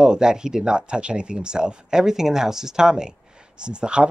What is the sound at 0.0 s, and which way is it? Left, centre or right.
Speech, centre.